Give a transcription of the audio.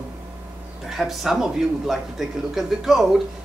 Perhaps some of you would like to take a look at the code.